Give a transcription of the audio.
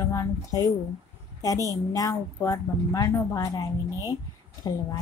કરવાનું થયું ત્યારે એમના ઉપર બ્રહ્માંડનો ભાર આવીને ઠલવાયો.